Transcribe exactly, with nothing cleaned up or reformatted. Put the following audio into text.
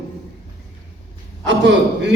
Apa.